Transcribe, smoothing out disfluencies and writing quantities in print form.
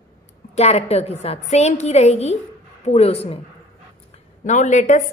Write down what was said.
Character के साथ, same की रहेगी पूरे उसमें। Now let us